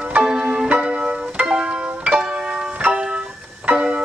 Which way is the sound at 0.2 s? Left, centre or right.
Centre.